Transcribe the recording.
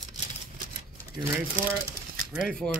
You ready for it? Ready for it.